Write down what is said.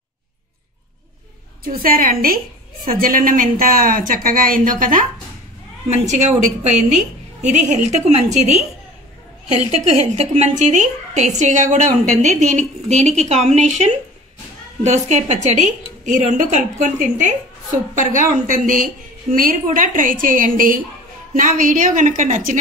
చూసారా అండి, సజ్జలన్నం ఎంత చక్కగా అయిందో కదా, మంచిగా ఉడికిపోయింది. ఇది హెల్త్కు మంచిది, హెల్త్కు మంచిది, టేస్టీగా కూడా ఉంటుంది. దీనికి కాంబినేషన్ దోసకాయ పచ్చడి, ఈ రెండు కలుపుకొని తింటే సూపర్గా ఉంటుంది. మీరు కూడా ట్రై చేయండి. నా వీడియో కనుక నచ్చిన